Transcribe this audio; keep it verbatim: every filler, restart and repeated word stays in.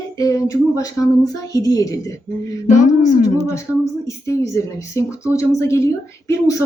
E, Cumhurbaşkanlığımıza hediye edildi. Daha doğrusu Hmm. Cumhurbaşkanlığımızın isteği üzerine Hüseyin Kutlu hocamıza geliyor. Bir Musa